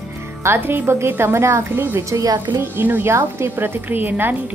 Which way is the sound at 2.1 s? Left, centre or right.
Right.